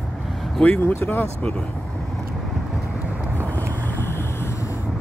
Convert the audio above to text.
We even went to the hospital.